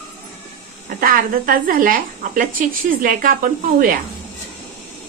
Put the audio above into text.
आता अर्धा तास झालाय, आपला चीक शिजलाय का आपण पाहूया.